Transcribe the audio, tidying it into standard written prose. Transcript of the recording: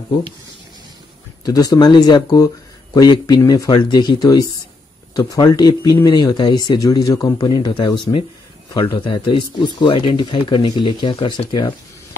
आपको। तो दोस्तों मान लीजिए आपको कोई एक पिन में फॉल्ट देखी, तो फॉल्ट ये पिन में नहीं होता है, इससे जुड़ी जो कंपोनेंट होता है उसमें फॉल्ट होता है। तो उसको आइडेंटिफाई करने के लिए क्या कर सकते हो आप?